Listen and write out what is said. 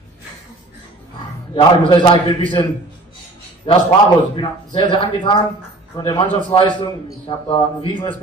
Ja, ich muss ehrlich sagen, ich bin ein bisschen, ja, sprachlos. Ich bin sehr, sehr angetan von der Mannschaftsleistung. Ich habe da einen riesen Respekt.